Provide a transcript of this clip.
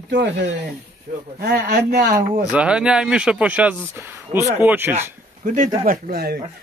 Тоже. Одна вот. Заганяй, Міша, бо щас ускочить. Куда ты пошла?